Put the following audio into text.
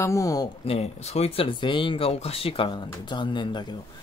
もうね、そいつら全員がおかしいからなんで、残念だけど。